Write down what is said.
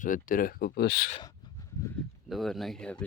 અત્યારે કપાસ દવા નાખ્યા.